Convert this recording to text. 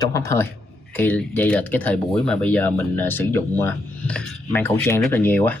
Chống hấp hơi. Khi đây là cái thời buổi mà bây giờ mình sử dụng mang khẩu trang rất là nhiều á.